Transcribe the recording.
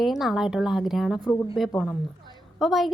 നാളായിട്ടുള്ള ആഗ്രഹമാണ് fruit bay പോകണമെന്ന്. അപ്പോൾ.